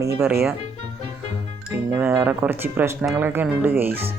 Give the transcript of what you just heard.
പറയുക. പിന്നെ വേറെ കുറച്ച് പ്രശ്നങ്ങളൊക്കെ ഉണ്ട് ഗൈസ്.